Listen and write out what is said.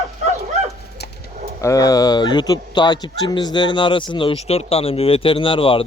YouTube takipçimizlerin arasında 3-4 tane bir veteriner vardı.